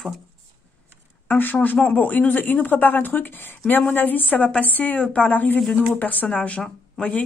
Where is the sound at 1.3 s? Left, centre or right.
Left.